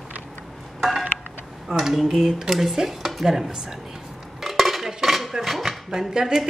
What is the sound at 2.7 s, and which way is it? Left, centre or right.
Stir, centre.